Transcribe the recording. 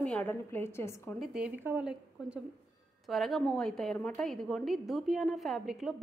మీ ఆర్డర్ని ప్లేస్ చేసుకోండి. దేవిక వాళ్ళకి కొంచెం త్వరగా మూవ్ అవుతాయి అనమాట. ఇదిగోండి దూపియానా ఫ్యాబ్రిక్లో.